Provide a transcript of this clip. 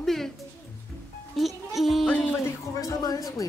A gente vai ter que conversar mais com ele.